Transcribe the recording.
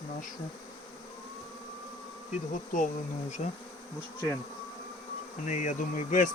Нашу підготовлену вже вощинку. Вони, я думаю, без.